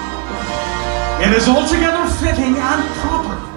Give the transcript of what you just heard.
It is altogether fitting and proper.